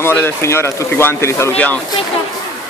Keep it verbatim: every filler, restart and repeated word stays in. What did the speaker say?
Amore del Signore a tutti quanti, li salutiamo.